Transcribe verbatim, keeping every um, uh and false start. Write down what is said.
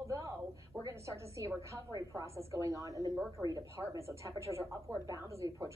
Although we're gonna start to see a recovery process going on in the mercury department. So temperatures are upward bound as we approach.